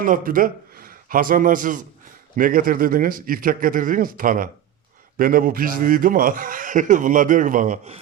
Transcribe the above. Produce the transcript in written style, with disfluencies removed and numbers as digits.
Anlat bir de. Hasan'dan siz ne getirdiydiniz? İrkek getirdiniz tana. Ben de bu pişti dedim ha. Bunlar diyor ki bana.